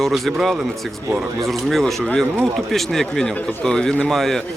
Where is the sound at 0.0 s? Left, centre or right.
Centre.